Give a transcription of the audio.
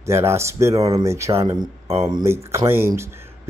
that I spit on him and trying to make claims.